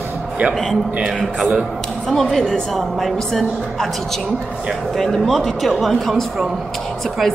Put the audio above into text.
Yep. And color. Some of it is my recent art teaching. Yeah. Then the more detailed one comes from, surprisingly,